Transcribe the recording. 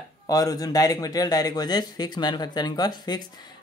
अरू जुन direct material, direct wages, fix manufacturing cost, fix।